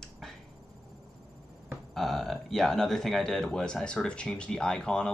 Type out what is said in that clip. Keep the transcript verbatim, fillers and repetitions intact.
Uh, yeah, another thing I did was I sort of changed the icon a